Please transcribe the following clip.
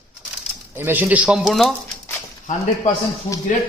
এই মেশিনটি সম্পূর্ণ 100% ফুড গ্রেড।